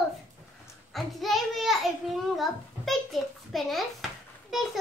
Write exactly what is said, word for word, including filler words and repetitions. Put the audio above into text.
And today we are opening up fidget spinners. Okay, so